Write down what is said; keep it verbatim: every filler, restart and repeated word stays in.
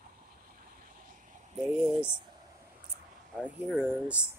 There he is. Our heroes.